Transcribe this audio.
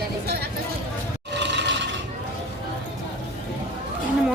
এখানে।